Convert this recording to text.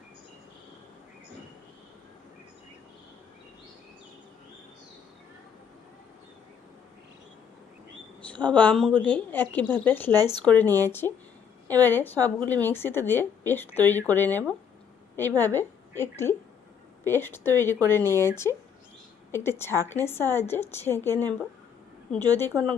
সব আমগুলি একইভাবে স্লাইস করে নিয়েছি। এবারে সবগুলি মিক্সিতে দিয়ে পেস্ট তৈরি করে নেব। এইভাবে একটি পেস্ট তৈরি করে নিয়েছি। একটি ছাঁকনির সাহায্যে ছেঁকে নেব। যদি কোনো